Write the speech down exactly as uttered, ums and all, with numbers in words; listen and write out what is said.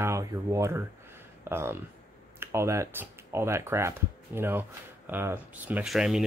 Your water, um, all that, all that crap, you know, uh, some extra ammunition.